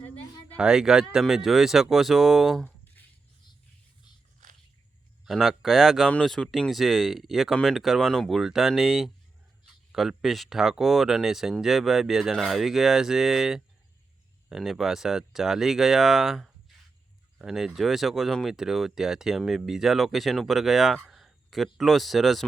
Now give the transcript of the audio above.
Hi guys, તમે જોઈ શકો છો. અને આ કયા ગામનું શૂટિંગ છે એ કમેન્ટ કરવાનું ભૂલતા નહીં. કલ્પેશ ઠાકોર અને સંજયભાઈ બે જણા આવી ગયા છે અને પાછા ચાલી ગયા. અને જોઈ શકો છો મિત્રો, ત્યાંથી અમે બીજા લોકેશન ઉપર ગયા. કેટલો સરસ.